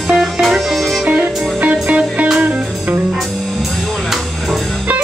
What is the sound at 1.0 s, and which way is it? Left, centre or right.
Music, right.